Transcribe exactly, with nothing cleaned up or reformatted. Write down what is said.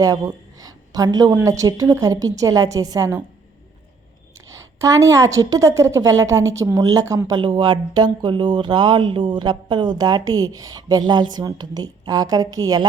పండ్లు ఉన్న చెట్టును కనిపించేలా చేశాను. కానీ ఆ చెట్టు దగ్గరికి వెళ్ళటానికి ముళ్ళ కంపలు, అడ్డంకులు, రాళ్ళు రప్పలు దాటి వెళ్ళాల్సి ఉంటుంది. ఆఖరికి ఎలా.